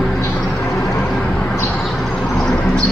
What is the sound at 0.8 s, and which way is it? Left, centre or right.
Vehicle, left.